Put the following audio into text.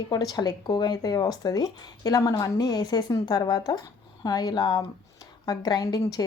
కూడా చాలా ఎక్కువగా అయితే వస్తుంది. ఇలా మనం అన్నీ వేసేసిన తర్వాత ఇలా గ్రైండింగ్.